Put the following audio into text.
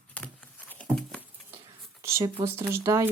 Чи постраждають?